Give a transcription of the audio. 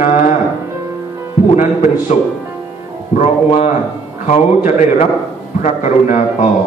ผู้นั้นเป็นสุข เพราะว่าเขาจะได้รับพระกรุณาตอบ